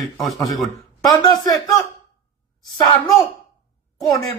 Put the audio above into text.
On seconde. Pendant ce temps, Sanon connaît.